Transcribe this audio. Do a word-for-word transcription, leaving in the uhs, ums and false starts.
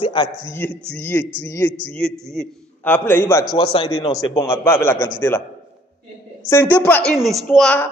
À trier, trier, trier, trier, trier. Après, il va à trois cents, il dit non, c'est bon, va avec la quantité là. Ce n'était pas une histoire.